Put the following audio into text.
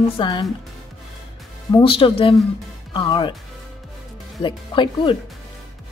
And most of them are like quite good.